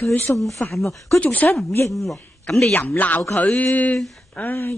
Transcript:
佢送飯喎，佢仲想唔應喎。咁你又唔鬧佢？唉。